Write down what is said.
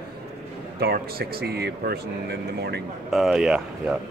Dark, sexy person in the morning. Yeah.